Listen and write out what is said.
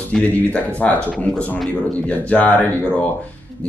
Stile di vita che faccio, comunque sono libero di viaggiare, libero di